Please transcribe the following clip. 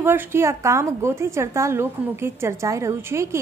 વર્ષથી આ કામ ગોથે ચડતા લોકમુખે ચર્ચાઈ રહ્યું છે કે.